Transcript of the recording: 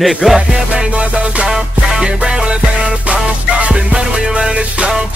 Nigga. Campaign going so strong. Getting brain while I'm talking on the phone. Spend money when your money is strong.